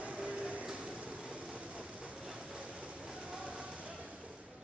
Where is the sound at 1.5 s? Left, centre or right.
Right.